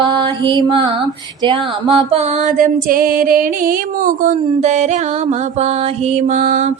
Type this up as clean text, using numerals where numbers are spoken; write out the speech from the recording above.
പാഹി മാം. രാമപാദം ചേരണേ മുകുന്ദ രാമ പാഹി മാം.